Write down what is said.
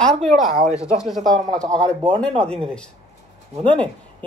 अर्को एउटा हावा रहेछ जसले चाहिँ तपाईँ मलाई चाहिँ अगाडि बढ्नै नदिने रहेछ, बुझ्नु नि।